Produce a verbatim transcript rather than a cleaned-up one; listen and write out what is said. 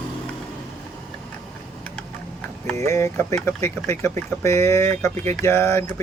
Kape, kape, kape, kape, kape, kape, kape ka dyan, kape.